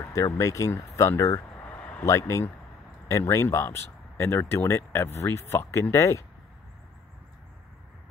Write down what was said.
They're making thunder, lightning, and rain bombs, and they're doing it every fucking day.